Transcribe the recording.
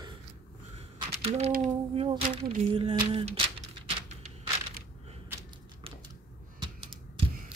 Lo, Land.